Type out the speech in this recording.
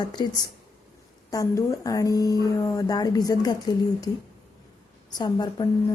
रात्रीच तांदूळ आणि डाळ भिजत घातलेली होती. सांबार पण.